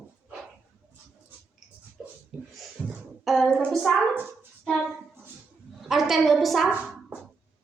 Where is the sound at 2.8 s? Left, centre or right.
Centre.